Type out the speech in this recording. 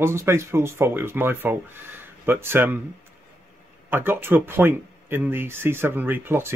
Wasn't Spacepool's fault, it was my fault. But I got to a point in the C7 replotting.